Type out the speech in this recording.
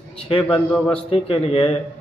6 बंदोबस्ती के लिए।